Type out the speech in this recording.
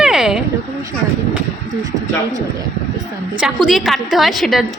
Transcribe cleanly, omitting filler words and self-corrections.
এরকমই সারাদিন দুষ্টু দিয়ে চলে একমাত্র সানডে। চাকু দিয়ে কাটতে হয় সেটা।